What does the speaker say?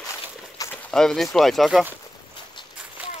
Over this way, Tucker.